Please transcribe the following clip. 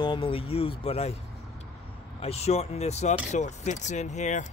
Normally use, but I shortened this up so it fits in here.